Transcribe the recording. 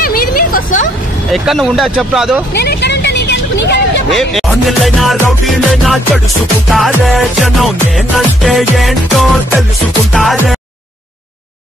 మీది మీదకి వస్తావు. ఎక్కడ నువ్వు ఉండే చెప్పరాదు. నేను ఎక్కడ ఉంటే నీకెందుకు? నీకెందుకు చెప్పాలి? రౌడీలైనా జడుసుకుంటారే జనం, నేనంటే ఏంటో తెలుసుకుంటారే.